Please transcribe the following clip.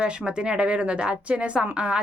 വിഷമത്തിന് ഇടവരുന്നത്. അച്ഛനെ.